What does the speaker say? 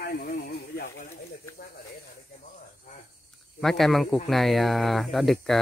Mấy cây măng cụt này đã được.